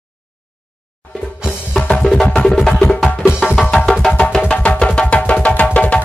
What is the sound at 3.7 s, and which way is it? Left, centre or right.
Music, centre.